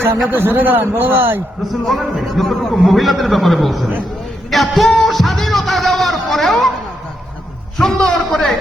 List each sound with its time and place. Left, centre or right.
0.3 s a man's voice: right
1.8 s a man's voice: centre
7.8 s a man's voice: centre